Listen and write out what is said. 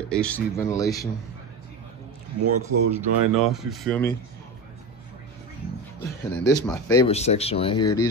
AC ventilation. More clothes drying off, you feel me? And then this is my favorite section right here. These